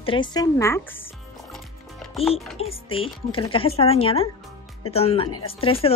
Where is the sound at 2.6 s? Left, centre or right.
Centre.